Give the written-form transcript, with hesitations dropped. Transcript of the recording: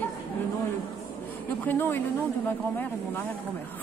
Le prénom et le nom de ma grand-mère et de mon arrière-grand-mère.